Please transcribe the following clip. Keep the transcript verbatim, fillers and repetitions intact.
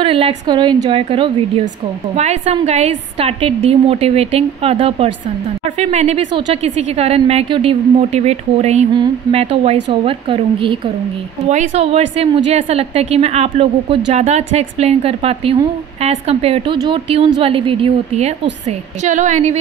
Relax करो, enjoy करो videos को। Why some guys started demotivating other person. और फिर मैंने भी सोचा किसी के कारण मैं क्यों डीमोटिवेट हो रही हूँ, मैं तो वॉइस ओवर करूँगी ही करूँगी। वॉइस ओवर से मुझे ऐसा लगता है कि मैं आप लोगों को ज़्यादा अच्छा एक्सप्लेन कर पाती हूँ as compare to जो ट्यून्स वाली वीडियो होती है उससे। चलो एनीवे।